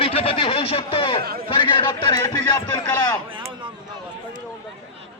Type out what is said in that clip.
राष्ट्रपती होऊ शकतो, स्वर्गीय doctor APJ Abdul Kalam.